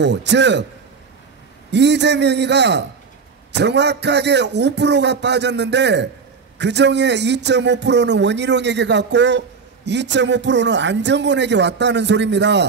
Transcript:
즉 이재명이가 정확하게 5%가 빠졌는데 그 중에 2.5%는 원희룡에게 갔고 2.5%는 안정권에게 왔다는 소리입니다.